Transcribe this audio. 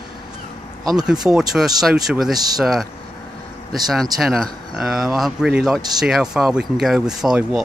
I'm looking forward to a SOTA with this antenna. I'd really like to see how far we can go with 5 watt.